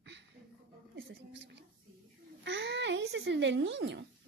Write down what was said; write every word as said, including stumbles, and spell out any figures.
Esto es imposible. Ah, ese es el del niño.